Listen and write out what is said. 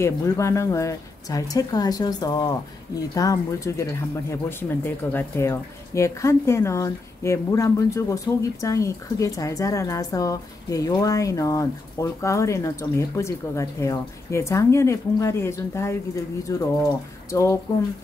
물 반응을 잘 체크하셔서 이 다음 물주기를 한번 해보시면 될 것 같아요. 예, 칸테는 예, 물 한번 주고 속입장이 크게 잘 자라나서 예, 요 아이는 올가을에는 좀 예뻐질 것 같아요. 예, 작년에 분갈이 해준 다육이들 위주로 조금